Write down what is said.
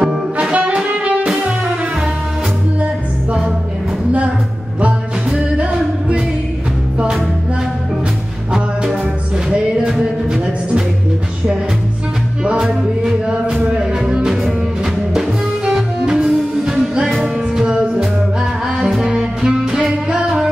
Let's fall in love. Why shouldn't we fall in love? Our hearts are made of it. Let's take a chance. Why be afraid of it? Let's close our eyes and make our